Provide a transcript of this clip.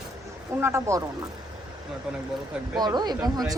ওড়নাটা বড় না, ওড়নাটা অনেক বড় থাকবে। বড় এবং হচ্ছে।